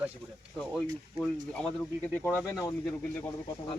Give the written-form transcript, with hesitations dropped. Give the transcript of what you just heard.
তো ওই আমাদের উকিলকে দিয়ে করাবে না ওর নিজের উকিল দিয়ে করাবে কথা বলে।